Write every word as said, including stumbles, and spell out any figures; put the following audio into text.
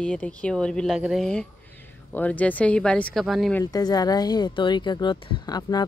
ये देखिए और भी लग रहे हैं। और जैसे ही बारिश का पानी मिलते जा रहा है तोरी का ग्रोथ अपना।